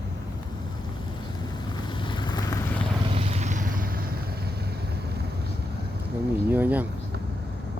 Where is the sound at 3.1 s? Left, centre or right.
Right.